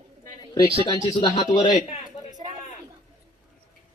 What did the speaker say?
प्रेक्षकांची सुद्धा हात वर आहेत.